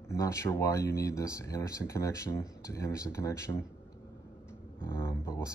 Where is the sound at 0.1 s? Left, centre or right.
Centre.